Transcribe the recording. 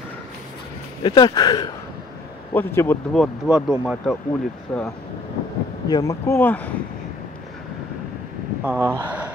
Итак, вот эти вот два дома, это улица Ермакова. А